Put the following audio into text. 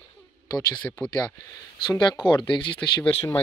tot ce se putea. Sunt de acord, există și versiuni mai